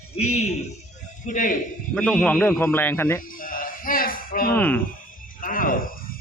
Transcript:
We today ไม่ต้องห่วงเรื่องความแรงคันนี้ have from Laos.